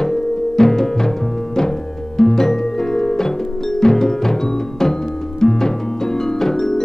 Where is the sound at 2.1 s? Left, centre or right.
Centre.